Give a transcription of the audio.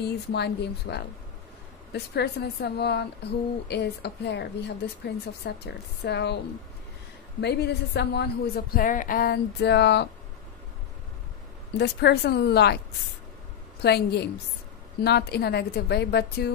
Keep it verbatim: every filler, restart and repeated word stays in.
These mind games well. This person is someone who is a player. We have this Prince of Scepters. So maybe this is someone who is a player, and uh, this person likes playing games, not in a negative way, but to